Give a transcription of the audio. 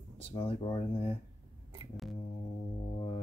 Some Alibrite in there.